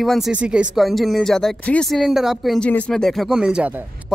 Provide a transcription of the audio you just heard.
1 cc के इसका engine मिल जाता है। 3 सिलेंडर आपको इंजन इसमें देखने को मिल जाता है।